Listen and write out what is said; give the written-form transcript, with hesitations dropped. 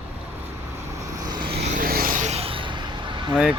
অনেক।